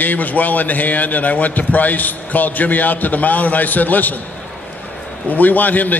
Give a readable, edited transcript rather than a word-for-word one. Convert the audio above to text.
Game was well in hand, and I went to Price, called Jimmy out to the mound, and I said, listen, we want him to